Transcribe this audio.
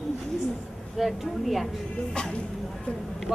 There are two reactions.